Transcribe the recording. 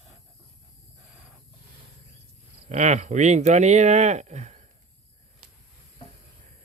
วิ่งตัวนี้นะ